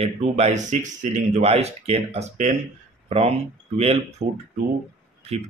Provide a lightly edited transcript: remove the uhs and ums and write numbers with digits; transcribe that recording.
A 2 by 6 ceiling joist can span from 12 foot to 15।